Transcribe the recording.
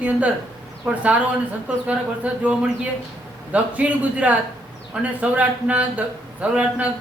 અંદર પણ સારો અને સંતોષકારક વરસાદ જોવા મળશે. દક્ષિણ ગુજરાત અને સૌરાષ્ટ્રના.